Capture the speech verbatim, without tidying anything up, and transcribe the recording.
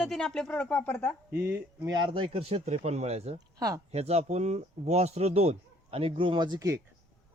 पद्धतीने आपले प्रोडक्ट वापरता? ही मी अर्धा एकर क्षेत्र आहे पनमळ्याचं. हा. ह्याचं आपण भुवास्त्र दोन आणि ग्रोमाची केक.